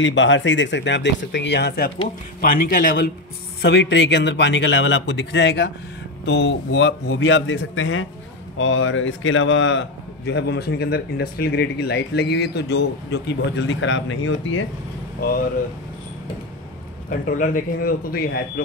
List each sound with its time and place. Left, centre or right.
0.0 s a man's voice: left
3.6 s a man's voice: left
17.1 s speech: left